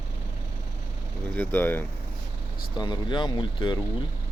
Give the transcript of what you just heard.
Виглядає. Стан руля, мультируль.